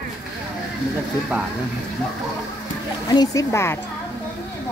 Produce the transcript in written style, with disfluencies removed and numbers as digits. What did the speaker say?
มันก็ 10 บาทนะ อันนี้ 10 บาท